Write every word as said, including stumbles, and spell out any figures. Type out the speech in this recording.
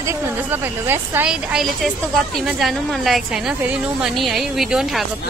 देख्नुहुँदैछ तपाईँहरूले west side. अहिले चाहिँ यस्तो गतिमा जानु मन लागेको छैन, फेरि नो मनी है, we don't have a.